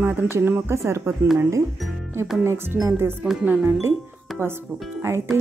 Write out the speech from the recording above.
మాత్రం చిన్న ముక్క సరిపోతుందండి. ఇప్పుడు నెక్స్ట్ నేను తీసుకుంటున్నానండి పసుపు. అయితే.